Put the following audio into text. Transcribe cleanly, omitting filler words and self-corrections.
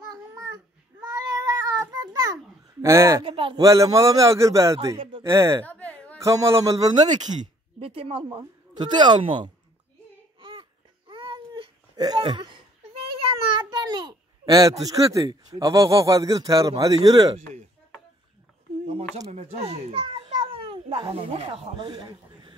Wele mala me agir berdê. Ka mala me li vir nebe kî? Bitê malma. Tu tê Alman. Tu ji ku tê? Ava xwe xwe digirim terim. Hadi yürü. Tamança Mehmetcan jî heye.